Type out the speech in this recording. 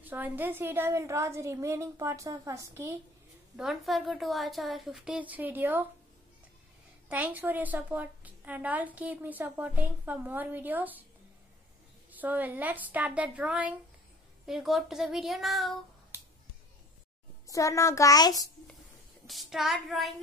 So in this video I will draw the remaining parts of Husky. Don't forget to watch our 15th video. Thanks for your support and all keep me supporting for more videos. So let's start the drawing. We'll go to the video now. So now guys, start drawing.